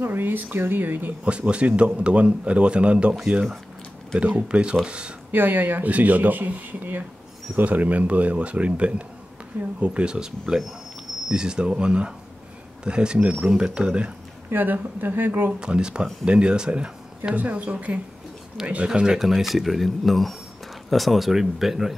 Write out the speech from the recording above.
Not really scaly already. Was this dog the one? There was another dog here where the whole place was. Yeah. Is it your dog? Yeah. Because I remember it was very bad. Yeah. Whole place was black. This is the one. The hair seemed to have grown better there. Yeah, the hair grow. On this part. Then the other side there. The other side also okay. But I can't recognize it really. No. Last time was very bad, right?